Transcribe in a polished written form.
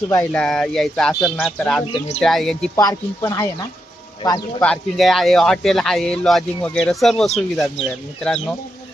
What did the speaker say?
बाईला यायचं असेल ना तर आमचे मित्र आहे, यांची पार्किंग पण आहे ना, पार्किंग आहे, हॉटेल आहे, लॉजिंग वगैरे सर्व सुविधा मिळेल मित्रांनो.